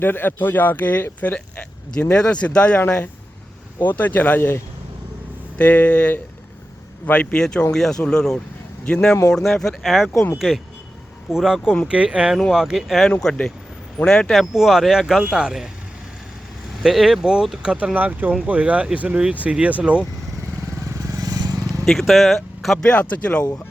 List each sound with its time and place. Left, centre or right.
0.0 s speech: left
5.5 s speech: left
9.3 s speech: centre
11.9 s speech: centre
12.5 s speech: centre
13.2 s speech: centre
14.3 s speech: centre
16.8 s speech: centre
17.9 s speech: right
21.1 s vehicle: right
21.8 s speech: centre
22.8 s speech: centre